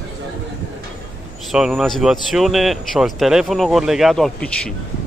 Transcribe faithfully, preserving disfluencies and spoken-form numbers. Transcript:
Sto in una situazione, ho il telefono collegato al P C.